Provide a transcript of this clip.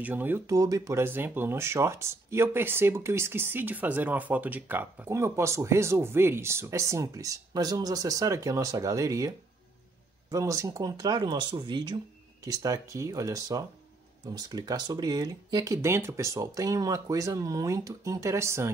No YouTube, por exemplo, no Shorts, e eu percebo que eu esqueci de fazer uma foto de capa. Como eu posso resolver isso? É simples. Nós vamos acessar aqui a nossa galeria, vamos encontrar o nosso vídeo, que está aqui, olha só. Vamos clicar sobre ele. E aqui dentro, pessoal, tem uma coisa muito interessante.